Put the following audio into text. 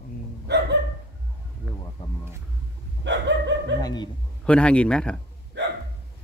Rơi vào tầm hơn 2.000. Hơn 2.000 mét hả?